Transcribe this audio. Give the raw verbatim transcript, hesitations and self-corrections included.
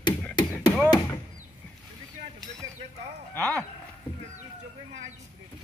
Yo. Hah?